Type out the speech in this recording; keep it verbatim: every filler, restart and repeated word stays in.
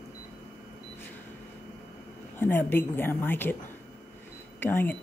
I don't know how big we're going to make it. Going at